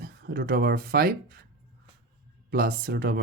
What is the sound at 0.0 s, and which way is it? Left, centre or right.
Speech, right.